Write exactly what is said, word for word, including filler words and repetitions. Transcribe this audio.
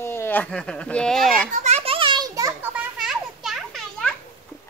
Yeah. Cậu ba tới đây, đứa cậu ba hái được trái này đó.